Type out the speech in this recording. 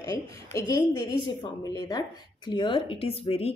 Again there is a formula that clear, it is very